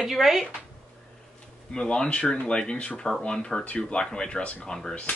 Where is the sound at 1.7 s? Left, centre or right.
Centre.